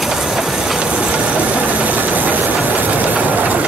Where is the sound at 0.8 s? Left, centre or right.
Right.